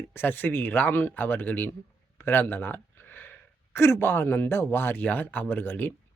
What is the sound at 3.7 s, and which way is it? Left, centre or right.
Speech, left.